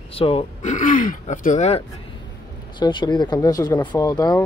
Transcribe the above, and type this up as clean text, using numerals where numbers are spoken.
So after that, essentially the condenser is going to fall down.